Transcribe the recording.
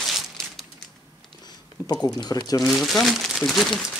Упаковка характерным языкам, пакете.